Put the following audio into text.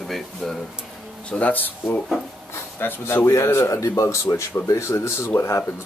So that's well, so we added a debug switch, but basically this is what happens.